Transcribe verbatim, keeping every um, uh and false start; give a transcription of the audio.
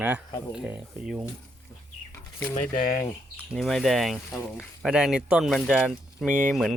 นะ ครับผม โอเคพยุง นี่ไม้แดง นี่ไม้แดง ครับผม ไม้แดงนี่ต้นมันจะมีเหมือน